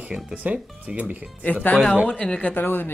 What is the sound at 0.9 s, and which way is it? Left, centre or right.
Speech, right.